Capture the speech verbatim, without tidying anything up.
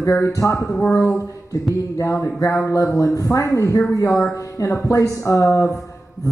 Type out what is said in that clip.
Very top of the world to being down at ground level. And finally, here we are in a place of